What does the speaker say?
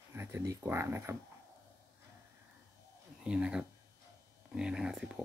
น่าจะดีกว่านะครับ นี่นะครับ นี่นะฮะ16